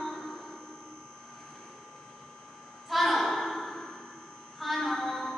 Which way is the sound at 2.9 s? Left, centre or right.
Centre.